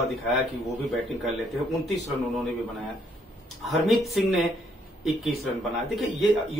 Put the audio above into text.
दिखाया कि वो भी बैटिंग कर लेते हैं, 29 रन उन्होंने भी बनाया। हरमीत सिंह ने 21 रन बनाए। देखिए, ये